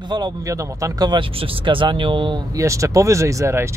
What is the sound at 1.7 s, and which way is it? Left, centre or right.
Speech, right.